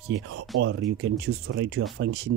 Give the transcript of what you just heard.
here, or you can choose to write your function.